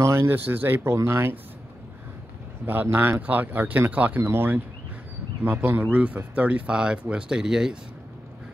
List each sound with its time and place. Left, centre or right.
0.0 s speech: right
2.6 s speech: right
4.2 s speech: right; by 7.7 s centre